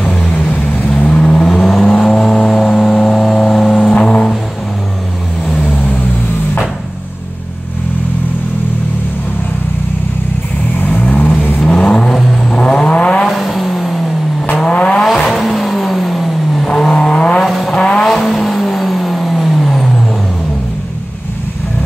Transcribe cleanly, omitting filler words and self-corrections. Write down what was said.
(no speech)